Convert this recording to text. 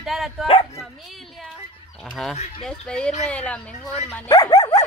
A toda mi familia. Ajá. Despedirme de la mejor manera.